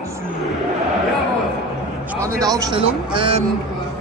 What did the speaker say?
Spannende Aufstellung.